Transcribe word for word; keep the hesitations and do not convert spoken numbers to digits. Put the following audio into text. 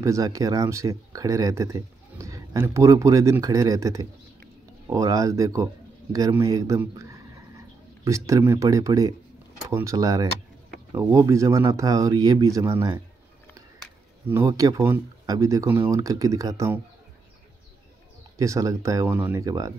पे जाके आराम से खड़े रहते थे, यानी पूरे पूरे दिन खड़े रहते थे। और आज देखो घर में एकदम बिस्तर में पड़े पड़े फ़ोन चला रहे हैं। वो भी ज़माना था और ये भी ज़माना है। नोकिया फ़ोन अभी देखो मैं ऑन करके दिखाता हूँ कैसा लगता है ऑन होने के बाद।